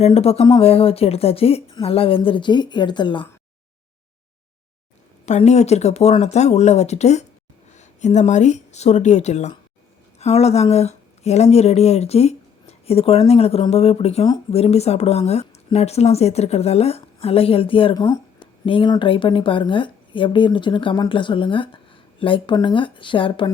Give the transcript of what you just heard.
ரெண்டு பக்கமும் வேக வச்சு எடுத்தாச்சு. நல்லா வெந்துருச்சு, எடுத்துடலாம். பண்ணி வச்சுருக்க பூரணத்தை உள்ளே வச்சுட்டு இந்த மாதிரி சுருட்டி வச்சிடலாம். அவ்வளோதாங்க, இளஞ்சி ரெடி ஆகிடுச்சி. இது குழந்தைங்களுக்கு ரொம்பவே பிடிக்கும், விரும்பி சாப்பிடுவாங்க. நட்ஸ்லாம் சேர்த்துருக்கிறதால நல்லா ஹெல்த்தியாக இருக்கும். நீங்களும் ட்ரை பண்ணி பாருங்கள். எப்படி இருந்துச்சுன்னு கமெண்ட்டில் சொல்லுங்கள். லைக் பண்ணுங்கள், ஷேர் பண்ணுங்கள்.